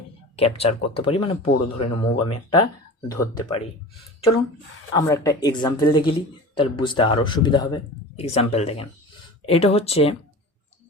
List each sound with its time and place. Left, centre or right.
0.3 s speech: centre
4.9 s speech: centre